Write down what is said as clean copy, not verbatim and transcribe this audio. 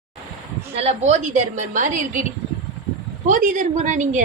நல்லா போதி தர்மர் மாதிரி இருக்குடி. போதி தர்மரா நீங்க?